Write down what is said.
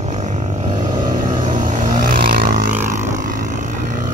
(no speech)